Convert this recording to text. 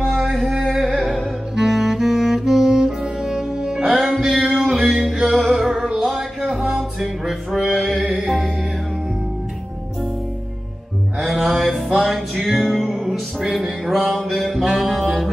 My head, and you linger like a haunting refrain, and I find you spinning round in my